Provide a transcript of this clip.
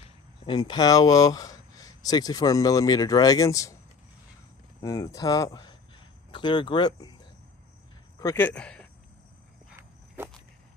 And Powell 64 millimeter Dragons. And the top, clear grip, crooked.